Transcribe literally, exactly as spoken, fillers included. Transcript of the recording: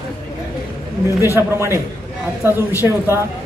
निर्देशाप्रमाणे आजचा जो विषय होता.